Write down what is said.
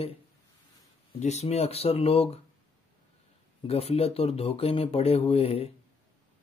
जिसमें अक्सर लोग गफलत और धोखे में पड़े हुए हैं।